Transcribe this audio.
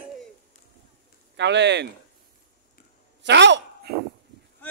Cao lên. 6.